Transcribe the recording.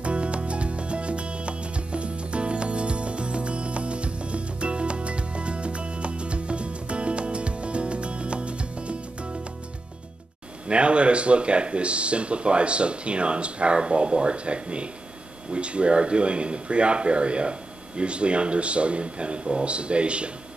Now let us look at this simplified subtenon's parabulbar technique, which we are doing in the pre-op area, usually under sodium pentothal sedation.